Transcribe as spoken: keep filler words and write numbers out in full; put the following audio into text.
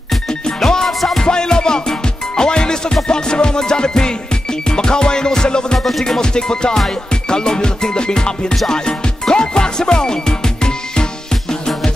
Now I have some fine lover. I want you to listen to Foxy Brown and Johnny P. Because I know say love is not a thing you must take for tie. Cause love is the thing that brings happy and joy. Come, Foxy Brown.